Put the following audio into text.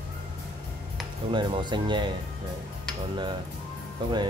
Cốc này là màu xanh nhẹ. Đấy. Còn cốc này.